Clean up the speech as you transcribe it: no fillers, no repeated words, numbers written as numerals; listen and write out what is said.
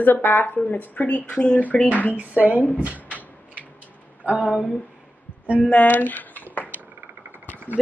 Is a bathroom. It's pretty clean, pretty decent. And then